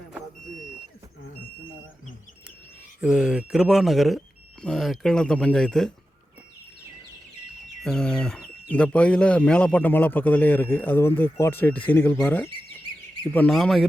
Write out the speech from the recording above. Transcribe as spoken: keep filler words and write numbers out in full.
இது கிருபா நகர், கீழ்நத்தம் பஞ்சாயத்து. இந்த பகுதியில் மேலப்பாட்டை மலை பக்கத்துலேயே இருக்குது. அது வந்து குவாட் சைட்டு சீனிக்கல் பாறை. இப்போ நாம்.